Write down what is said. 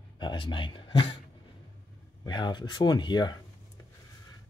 That is mine. We have the phone here.